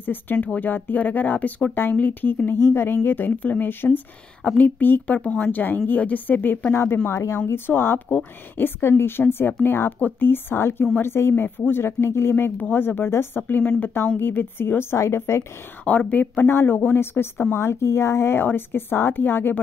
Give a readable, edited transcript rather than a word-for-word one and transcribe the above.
Resistant हो जाती है और अगर आप इसको टाइमली ठीक नहीं करेंगे तो इन्फ्लेमेशंस अपनी पीक पर पहुंच जाएंगी और जिससे बेपनाह बीमारियां होंगी। सो आपको इस कंडीशन से अपने आप को 30 साल की उम्र से ही महफूज रखने के लिए मैं एक बहुत ज़बरदस्त सप्लीमेंट बताऊंगी with zero side effect और बेपनाह लोगों ने इसको इस्तेमाल किया है। और इसके साथ ही आगे।